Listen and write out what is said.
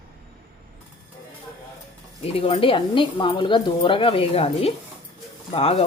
ఇదిగోండి, అన్నీ మామూలుగా దూరగా వేగాలి, బాగా.